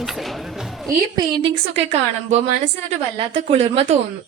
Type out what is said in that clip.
ഈ പെയിന്റിങ്സ് ഒക്കെ കാണുമ്പോൾ മനസ്സിനൊരു വല്ലാത്ത കുളിർമ തോന്നും.